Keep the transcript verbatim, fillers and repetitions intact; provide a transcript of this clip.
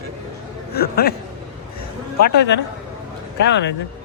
होय? पाठवायचं ना? काय म्हणायचं?